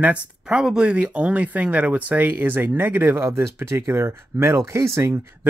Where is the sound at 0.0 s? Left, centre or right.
Centre.